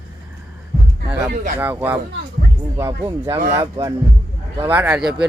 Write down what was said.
นะครับ กล่าวขอบคุณ ขอบคุณสำหรับวันประวัติอาจจะเป็น